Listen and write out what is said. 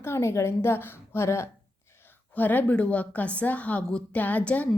ಕಾರ್ಖಾನೆಗಳಿಂದ ಹೊರಬಿಡುವ ಕಸ ಹಾಗೂ ತ್ಯಾಜ್ಯ.